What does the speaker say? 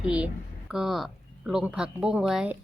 ที ก็ลงผักบุ้งไว้